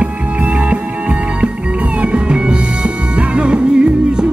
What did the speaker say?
Not unusual.